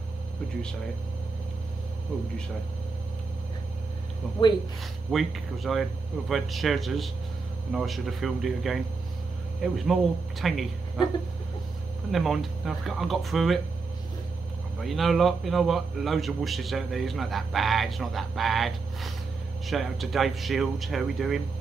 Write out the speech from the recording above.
Would you say it? What would you say? Well, weak. Weak, because I've had Shezzers and I should have filmed it again. It was more tangy. But never mind, I got through it. But you know what? Loads of wusses out there. It's not that bad. It's not that bad. Shout out to Dave Shields. How are we doing?